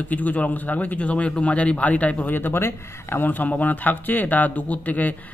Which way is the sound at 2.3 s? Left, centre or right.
Left.